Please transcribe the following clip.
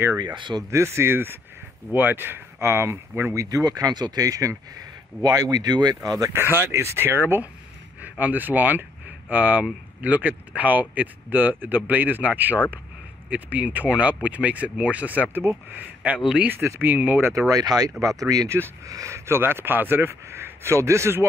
Area. So this is what, when we do a consultation, why we do it. The cut is terrible on this lawn. Look at how the blade is not sharp. It's being torn up, which makes it more susceptible. At least it's being mowed at the right height, about 3 inches. So that's positive. So this is what